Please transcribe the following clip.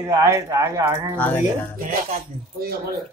ಆಯ್ತು, ಆಗ. ಆಗಲ್ಲ.